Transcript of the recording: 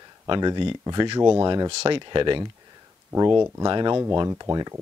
Under the visual line of sight heading, Rule 901.1.